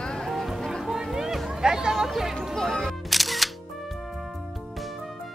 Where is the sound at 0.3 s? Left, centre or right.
Centre.